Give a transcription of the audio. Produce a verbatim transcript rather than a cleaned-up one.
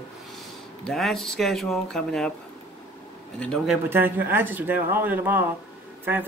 That's the schedule coming up. And then don't forget to protect your assets with their holiday tomorrow. Fan.